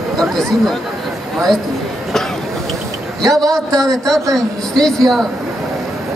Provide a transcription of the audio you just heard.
Campesino, maestro. Ya basta de tanta injusticia.